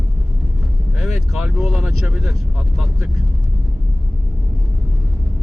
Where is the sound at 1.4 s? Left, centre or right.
Centre.